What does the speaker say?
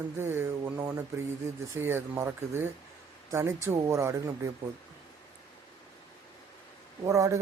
வந்து ஒன்று ஒன்று பிரியுது, திசையை அது மறக்குது. தனித்து ஒவ்வொரு ஆடுகளும் இப்படியே போகுது. ஒவ்வொரு ஆடுகள்.